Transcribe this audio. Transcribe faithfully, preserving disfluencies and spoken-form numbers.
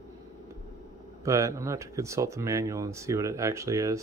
But I'm gonna have to consult the manual and see what it actually is.